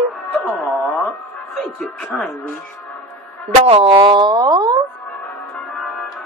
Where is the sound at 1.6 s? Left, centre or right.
Centre.